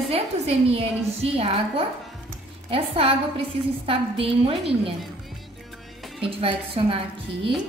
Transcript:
300 ml de água. Essa água precisa estar bem morninha. A gente vai adicionar aqui.